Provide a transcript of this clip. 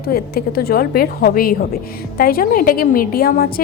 এর থেকে তো জল বের হবেই হবে। তাই জন্য এটাকে মিডিয়াম আছে।